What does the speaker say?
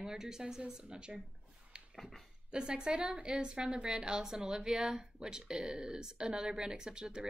Larger sizes, I'm not sure. This next item is from the brand Alice and Olivia, which is another brand accepted at the